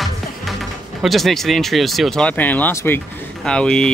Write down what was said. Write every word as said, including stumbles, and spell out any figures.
Well, just next to the entry of Steel Taipan, last week uh, we